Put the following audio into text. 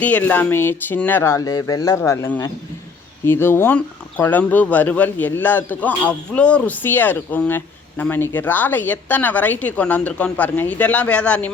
இது எல்லாமே சின்ன இறால், வெள்ளை இறாலுங்க. இதுவும் குழம்பு வறுவல் எல்லாத்துக்கும் அவ்வளோ ருசியாக இருக்குங்க. நம்ம இன்றைக்கி இறாலை எத்தனை வெரைட்டி கொண்டு வந்திருக்கோம்னு பாருங்கள். இதெல்லாம் வேதாரண்யம்.